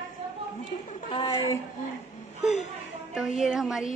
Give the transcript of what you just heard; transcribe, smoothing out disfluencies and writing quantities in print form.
हाय। तो ये हमारी।